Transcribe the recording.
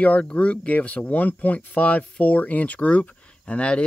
Yard group gave us a 1.54 inch group, and that